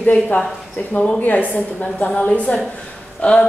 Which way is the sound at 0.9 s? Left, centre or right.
Left.